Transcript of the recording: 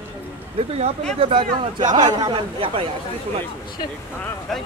नहीं तो यहाँ पे लेते बैकग्राउंड अच्छा। यहाँ पर।